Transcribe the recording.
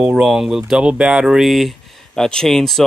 Go wrong with double battery chainsaw.